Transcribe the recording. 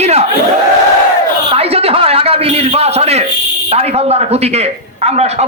না? তাই যদি হয় আগামী নির্বাচনে দাঁড়িপাল্লার প্রতীকে আমরা সবাই।